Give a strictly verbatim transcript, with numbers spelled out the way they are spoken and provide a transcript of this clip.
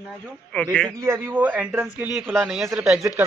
जो बेसिकली अभी वो एंट्रेंस के लिए खुला नहीं है, सिर्फ एग्जिट कर।